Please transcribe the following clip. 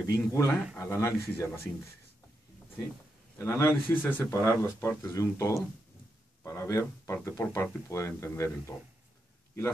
Vincula al análisis y a la síntesis, ¿sí? El análisis es separar las partes de un todo para ver parte por parte y poder entender el todo. Y la